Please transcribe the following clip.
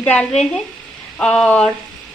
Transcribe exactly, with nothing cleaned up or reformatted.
डाल रहे हैं और।